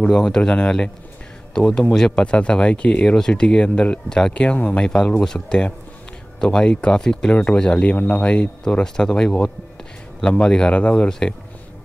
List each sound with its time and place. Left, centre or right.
0.1 s speech: centre